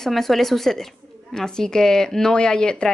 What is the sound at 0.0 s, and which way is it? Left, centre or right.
A woman's voice, centre.